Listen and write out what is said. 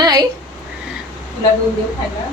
नाही. तुला दोन देऊ खायला.